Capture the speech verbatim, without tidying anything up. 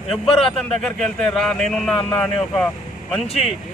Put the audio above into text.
ఎవ్వరు అతని దగ్గరికి వెళ్తే రా నేనున్నా అన్న అని ఒక మంచి.